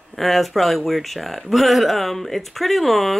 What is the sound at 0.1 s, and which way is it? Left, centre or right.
Speech, centre.